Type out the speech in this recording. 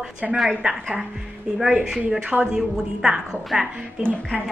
前面一打开，里边也是一个超级无敌大口袋，给你们看一下。